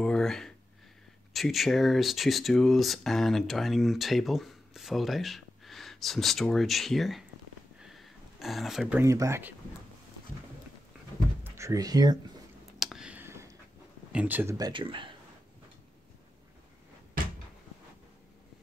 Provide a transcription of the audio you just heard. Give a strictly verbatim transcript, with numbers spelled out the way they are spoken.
Two chairs, two stools, and a dining table fold out. Some storage here. And if I bring you back through here into the bedroom.